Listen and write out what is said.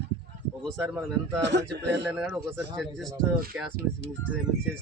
ఒక్కోసారి మనం ఎంత మంచి ప్లేయర్లు అయినా కానీ ఒక్కోసారి just catch miss.